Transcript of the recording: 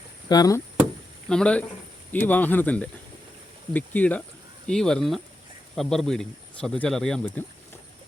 കാരണം നമ്മുടെ ഈ വാഹനത്തിന്റെ ഡിക്കിയുടെ ഈ വരുന്ന റബ്ബർ ബീഡിങ് ശ്രദ്ധിച്ചാൽ അറിയാൻ പറ്റും.